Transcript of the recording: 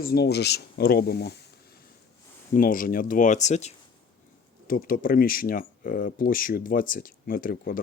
Знову ж робимо множення 20, тобто приміщення площею 20 метрів квадратних.